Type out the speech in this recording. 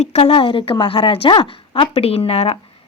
சிக்கலாக இருக்கு மகாராஜா அப்படின்னாராம்.